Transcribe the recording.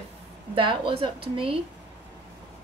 That was up to me.